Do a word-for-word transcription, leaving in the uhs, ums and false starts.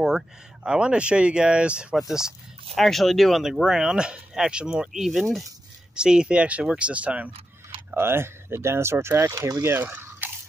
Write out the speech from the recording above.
I want to show you guys what this actually do on the ground, actually more evened. See if it actually works this time. Uh, the dinosaur track, here we go.